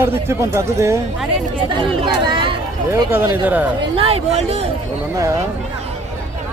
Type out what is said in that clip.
తెచ్చి పని పెద్దది లేవు కదా నీ దగ్గర? ఉన్నాయి బోల్డు. వాళ్ళు ఉన్నాయా?